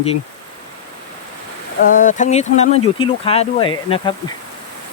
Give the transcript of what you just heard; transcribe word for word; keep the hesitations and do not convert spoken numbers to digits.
ริงๆเอ่อทั้งนี้ทั้งนั้นมันอยู่ที่ลูกค้าด้วยนะครับ